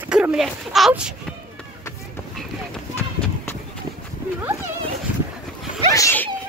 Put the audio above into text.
Krmě. Auč!